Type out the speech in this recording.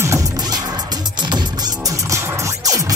(no speech)